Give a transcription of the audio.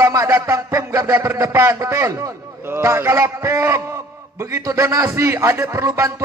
Ulama datang, POM garda terdepan, betul? Betul. Tak kalah POM, begitu donasi, ada perlu bantuan.